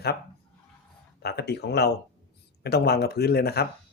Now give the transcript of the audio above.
ครับ ฝากระติกของเรา ไม่ต้องวางกับพื้นเลยนะครับ